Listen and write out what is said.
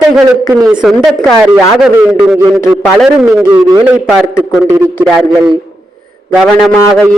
வார்த்தைகளுக்கு நீ சொந்தக்காரி ஆக வேண்டும் என்று பலரும் இங்கே வேலை பார்த்து கொண்டிருக்கிறார்கள். கவனமாக.